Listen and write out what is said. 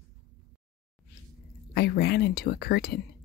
I ran into a curtain.